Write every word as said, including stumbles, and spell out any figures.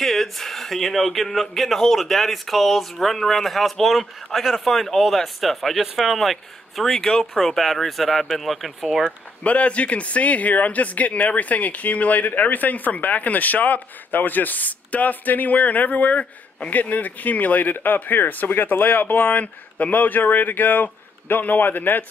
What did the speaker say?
Kids, you know, getting, getting a hold of daddy's calls, running around the house blowing them. I gotta find all that stuff. I just found like three GoPro batteries that I've been looking for. But as you can see here, I'm just getting everything accumulated. Everything from back in the shop that was just stuffed anywhere and everywhere, I'm getting it accumulated up here. So we got the layout blind, the Mojo ready to go. Don't know why the net's